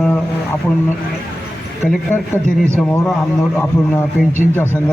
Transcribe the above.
आपण कलेक्टर कचेरीसमोर आंदोलन आपण पेन्शनच्या संदर्भात.